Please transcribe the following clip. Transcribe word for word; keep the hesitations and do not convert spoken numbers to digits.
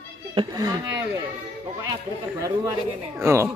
Tenang ae weh. Pokoknya upgrade terbaru mari ngene. Oh.